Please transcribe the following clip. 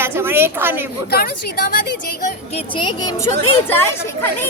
আছে আমার এখানে। কারণ শ্রীতমাদি যে গেম শোতেই যায় সেখানেই।